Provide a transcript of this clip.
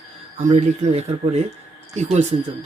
আমরা লিখলাম, লেখার পরে ইকুয়াল চিহ্ন।